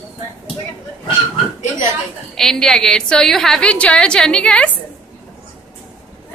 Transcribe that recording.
India Gate. India Gate. So you have enjoyed your journey, guys?